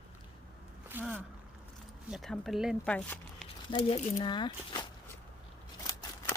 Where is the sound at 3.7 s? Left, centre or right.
Centre.